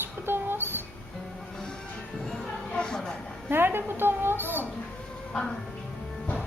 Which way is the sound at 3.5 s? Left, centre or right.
Right.